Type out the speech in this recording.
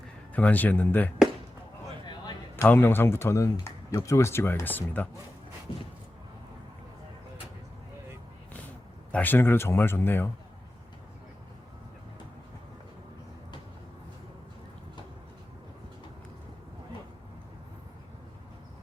등한시했는데 다음 영상부터는 옆쪽에서 찍어야겠습니다. 날씨는 그래도 정말 좋네요.